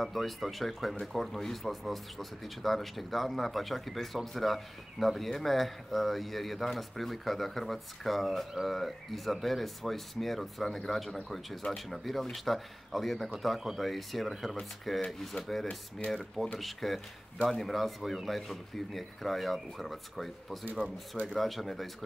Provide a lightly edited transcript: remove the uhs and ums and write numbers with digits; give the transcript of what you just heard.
Doista očekujem rekordnu izlaznost što se tiče današnjeg dana, pa čak i bez obzira na vrijeme, jer je danas prilika da Hrvatska izabere svoj smjer od strane građana koji će izaći na birališta, ali jednako tako da i sjever Hrvatske izabere smjer podrške daljnjem razvoju najproduktivnijeg kraja u Hrvatskoj. Pozivam sve građane da iskoriste